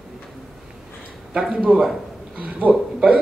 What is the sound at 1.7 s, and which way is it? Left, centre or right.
Speech, centre.